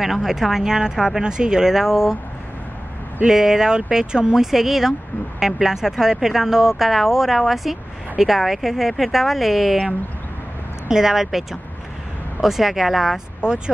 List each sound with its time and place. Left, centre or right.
0.0 s speech: centre
3.3 s speech: centre
13.4 s speech: centre